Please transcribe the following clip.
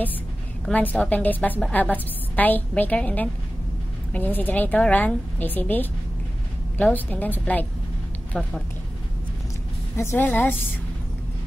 Commands to open this bus tie breaker, and then emergency generator run, ACB closed, and then supplied 440. As well as